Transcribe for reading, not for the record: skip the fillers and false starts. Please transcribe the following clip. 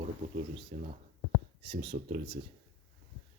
Потужності на 730.